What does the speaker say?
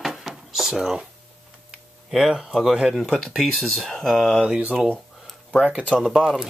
So yeah, I'll go ahead and put the pieces, these little brackets on the bottom.